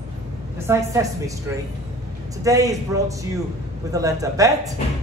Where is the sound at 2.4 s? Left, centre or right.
Centre.